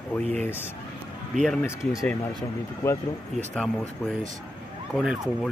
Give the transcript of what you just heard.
Hoy es viernes 15 de marzo de 2024 y estamos pues con el fútbol.